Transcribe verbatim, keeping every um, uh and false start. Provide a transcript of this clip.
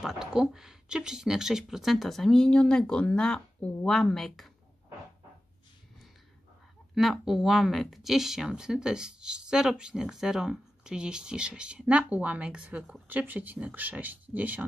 Przypadku trzy przecinek sześć procent zamienionego na ułamek na ułamek dziesiętny to jest zero przecinek zero trzydzieści sześć, na ułamek zwykły trzy przecinek sześć.